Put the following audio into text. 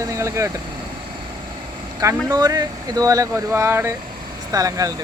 നിങ്ങൾ കേട്ടിട്ടുണ്ടോ? കണ്ണൂർ ഇതുപോലെ ഒരുപാട് സ്ഥലങ്ങളുണ്ട്.